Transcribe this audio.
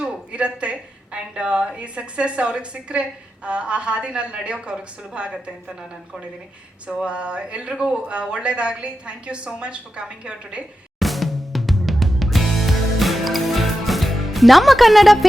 ಇರತ್ತೆ. ಆ್ಯಂಡ್ ಈ ಸಕ್ಸಸ್ ಅವ್ರಿಗೆ ಸಿಕ್ಕರೆ ಆ ಹಾದಿನಲ್ಲಿ ನಡೆಯೋಕೆ ಅವ್ರಿಗೆ ಸುಲಭ ಆಗತ್ತೆ ಅಂತ ನಾನು ಅನ್ಕೊಂಡಿದ್ದೀನಿ. ಸೊ ಎಲ್ರಿಗೂ ಒಳ್ಳೇದಾಗಲಿ. Thank you so much for coming here today. ನಮ್ಮ ಕನ್ನಡ.